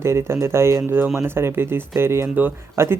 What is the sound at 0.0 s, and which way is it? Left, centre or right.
Speech, right.